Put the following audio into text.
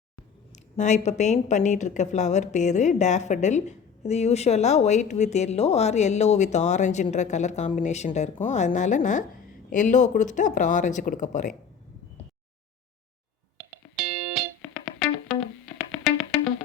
நான் இப்போ paint பண்ணிகிட்ருக்க flower பேர் டேஃபடில். இது யூஸ்வலாக white with yellow or yellow with ஆரஞ்சுன்ற colour காம்பினேஷனில் இருக்கும். அதனால் நான் எல்லோ கொடுத்துட்டு அப்புறம் ஆரஞ்சு கொடுக்க போகிறேன்.